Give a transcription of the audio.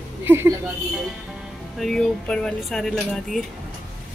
और ये ऊपर वाले सारे लगा दिए।